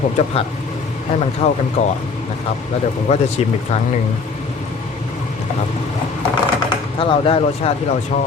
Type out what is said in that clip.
ผมจะผัดให้มันเข้ากันก่อนนะครับ แล้วเดี๋ยวผมก็จะชิมอีกครั้งหนึ่ง นะครับ ถ้าเราได้รสชาติที่เราชอบ